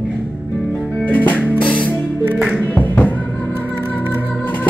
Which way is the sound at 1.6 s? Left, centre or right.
Left.